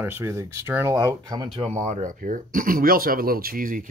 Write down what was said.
So we have the external out coming to a monitor up here. We also have a little cheesy